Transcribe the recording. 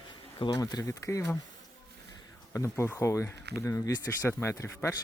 Кілометрів від Києва. Одноповерховий будинок 260 метрів перший.